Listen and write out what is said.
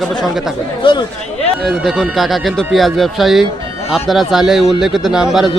সঙ্গে থাকুন। এই যে দেখুন কাকা কিন্তু পেঁয়াজ ব্যবসায়ী, আপনারা চাইলে এই উল্লেখিত নাম্বারে।